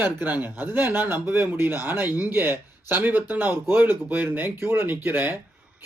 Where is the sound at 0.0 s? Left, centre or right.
Right.